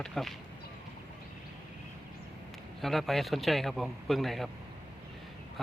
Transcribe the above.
ครับ สำหรับใครสนใจครับผมเบิ่งได้ครับ